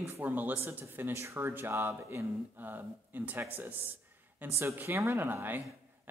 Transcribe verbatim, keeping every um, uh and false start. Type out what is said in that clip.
For Melissa to finish her job in, um, in Texas. And so Cameron and I,